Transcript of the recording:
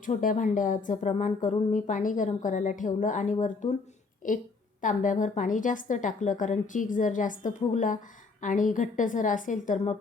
छोट्या भांड्याचं प्रमाण करून मी पाणी गरम करायला ठेवलं आणि वरतून एक तांब्याभर पाणी जास्त टाकलं, कारण चीक जर जास्त फुगला आणि घट्टसर असेल तर मग.